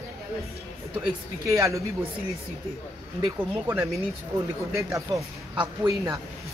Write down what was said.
To expliquer ye, alobi bosilisi te. Ndeko moko na minute oyo, ndeko Delta Force akwei na.